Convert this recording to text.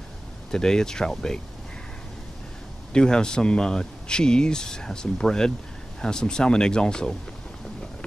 Today it's trout bait. Do have some cheese, have some bread, have some salmon eggs also.